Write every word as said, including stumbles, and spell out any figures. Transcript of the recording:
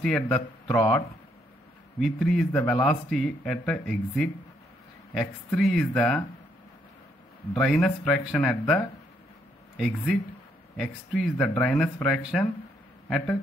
At the throat, V three is the velocity at exit, X three is the dryness fraction at the exit, X two is the dryness fraction at.